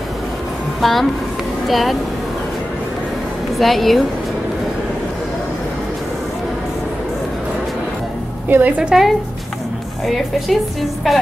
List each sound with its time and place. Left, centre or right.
0.7 s a woman's voice: centre
3.5 s a woman's voice: centre
8.5 s a woman's voice: right
10.0 s a woman's voice: centre